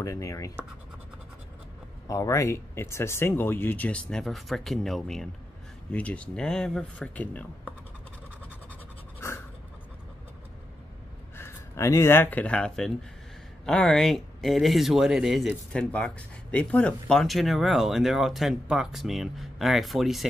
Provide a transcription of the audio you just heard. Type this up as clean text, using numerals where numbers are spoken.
Ordinary. All right, it's a single. You just never frickin' know, man. You just never frickin' know. I knew that could happen. All right, it is what it is. It's 10 bucks. They put a bunch in a row, and they're all 10 bucks, man. All right, 46.